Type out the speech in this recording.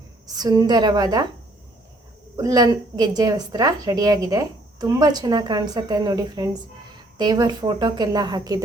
ಸುಂದರವಾದ ಉಲ್ಲನ್ ಗೆಜ್ಜೆ ವಸ್ತ್ರ ರೆಡಿಯಾಗಿದೆ. ತುಂಬ ಚೆನ್ನಾಗಿ ಕಾಣಿಸುತ್ತೆ ನೋಡಿ ಫ್ರೆಂಡ್ಸ್. ದೇವರ ಫೋಟೋಕ್ಕೆಲ್ಲ ಹಾಕಿದ್ರು.